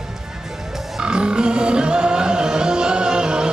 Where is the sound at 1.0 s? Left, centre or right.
Right.